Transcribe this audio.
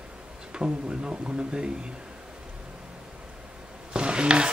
It's probably not going to be that easy.